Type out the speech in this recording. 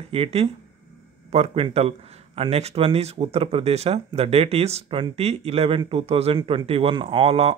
80 per quintal. And next one is Uttar Pradesh. The date is 20/11/2021. All.